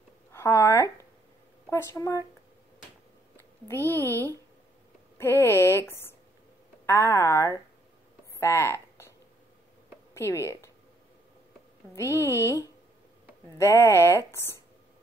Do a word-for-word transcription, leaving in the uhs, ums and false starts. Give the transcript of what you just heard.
Heart question mark. The pigs are fat. Period. The vets.